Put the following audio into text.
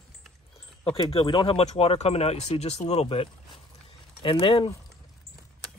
Okay, good. We don't have much water coming out. You see just a little bit. And then